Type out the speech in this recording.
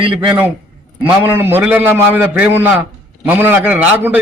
మిగిలిపోయినాం. మమ్మల్ని మురళన్న మా మీద ప్రేమ ఉన్నా మమ్మల్ని అక్కడ రాకుండా.